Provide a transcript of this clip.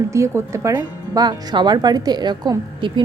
দিয়ে করতে পারেন বা সবার বাড়িতে এরকম টিফিন।